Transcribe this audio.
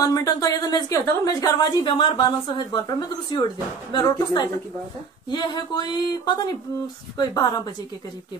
मिनटन तो ये मे क्या दपान मे घर वाजिन बेमार बानन सह बन पे मे दोपस योर दि मे रोटुस तत। ये है कोई पता नहीं कोई 12 बजे के करीब की।